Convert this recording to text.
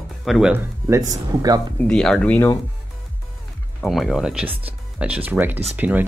But well, let's hook up the Arduino. Oh my god, I just wrecked this pin right